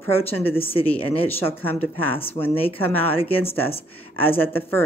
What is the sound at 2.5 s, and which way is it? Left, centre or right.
Speech, left.